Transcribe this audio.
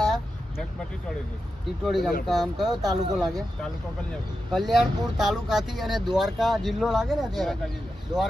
ટીટોડી ગામ. આમ કયો તાલુકો લાગે? કલ્યાણપુર તાલુકાથી અને દ્વારકા જિલ્લો લાગે ને અત્યારે?